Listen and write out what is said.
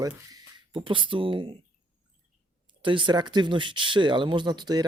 Ale po prostu to jest reaktywność 3, ale można tutaj